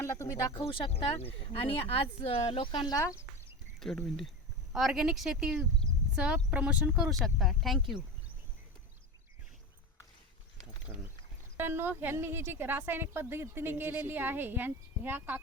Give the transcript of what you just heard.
तुम्ही दाखवू शकता आणि आज लोकांना ऑर्गॅनिक शेतीचं प्रमोशन करू शकता. Thank you. मित्रांनो, ह्यांनी ही जी रासायनिक पद्धतीने केलेली आहे, ह्या.